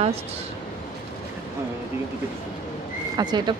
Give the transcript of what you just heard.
Last. আচ্ছা, এটা।